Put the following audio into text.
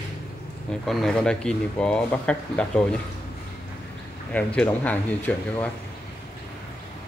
Đấy, con này con Daikin thì có bác khách đặt rồi nhé. Em chưa đóng hàng thì chuyển cho các bác.